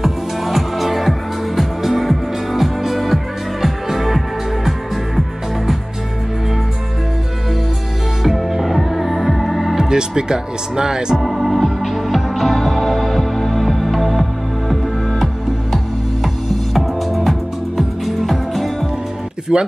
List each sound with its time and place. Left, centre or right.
0.0 s music: centre
8.2 s music: centre
9.8 s speech: centre
11.1 s music: centre
16.7 s music: centre
19.5 s speech: centre